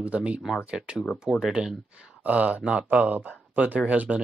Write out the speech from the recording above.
the meat market to report it in, not Bob, but there has been